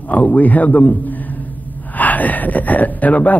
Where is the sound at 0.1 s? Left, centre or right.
Left.